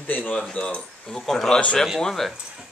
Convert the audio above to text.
39 dólares. Eu vou comprar lá pra mim. Isso é bom, velho.